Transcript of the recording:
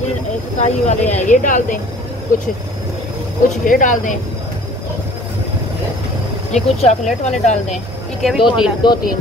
खटाई वाले हैं, ये डाल दें, कुछ कुछ ये डाल दें, ये कुछ चॉकलेट वाले डाल दें। दो तीन।